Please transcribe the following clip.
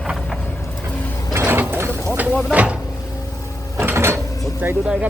เราจะขอตัวไปแล้ว สนใจดูได้ครับ